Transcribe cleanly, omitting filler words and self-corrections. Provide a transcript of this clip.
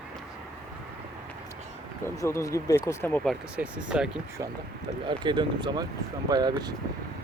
Görmüş olduğunuz gibi Beykoz Tema Parkı sessiz sakin şu anda. Tabii arkaya döndüğüm zaman şu an bayağı bir